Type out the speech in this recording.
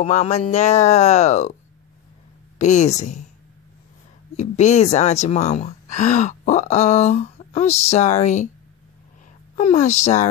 Mama, no. Busy. You busy, aren't you, Mama? Uh-oh. I'm sorry. I'm not sorry.